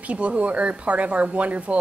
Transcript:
People who are part of our wonderful